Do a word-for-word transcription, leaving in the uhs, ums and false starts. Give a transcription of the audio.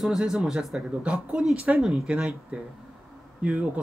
その先生もおっしゃってたけど、学校に行きたいのに行けないっていうお子。